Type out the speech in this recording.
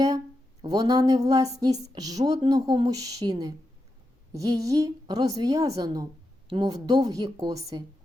Вона не власність жодного мужчини. Її розв'язано, мов довгі коси.